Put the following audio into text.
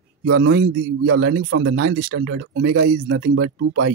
You are knowing we are learning from the 9th standard, omega is nothing but 2 pi.